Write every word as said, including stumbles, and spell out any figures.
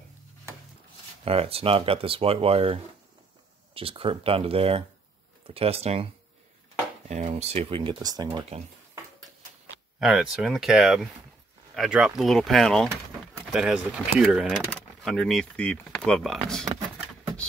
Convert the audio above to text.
All right, so now I've got this white wire just crimped onto there for testing, and we'll see if we can get this thing working. All right, so in the cab, I dropped the little panel that has the computer in it underneath the glove box.